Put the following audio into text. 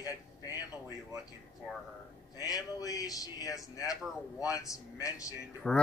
Had family looking for her. Family she has never once mentioned.